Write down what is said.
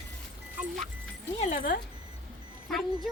അല്ല. നീ അല്ലത്? സഞ്ജു.